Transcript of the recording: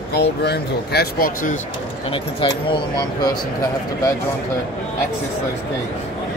Gold rooms or cash boxes, and it can take more than one person to have to badge on to access those keys.